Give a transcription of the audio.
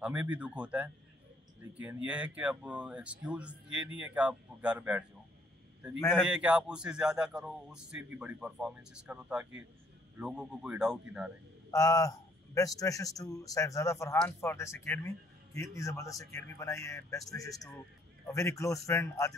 हमें भी दुख होता है, लेकिन ये है कि अब एक्सक्यूज़ ये नहीं है कि आप घर बैठ जाओ। तरीका ये है कि आप उससे ज़्यादा करो, उससे भी बड़ी परफॉर्मेंसेस करो ताकि लोगों को कोई डाउट ही ना रहे। Best wishes to Sahibzada Farhan for this academy कि इतनी ज़बरदस्त एकेडमी बनाई है। Best wishes to a very close friend Adil.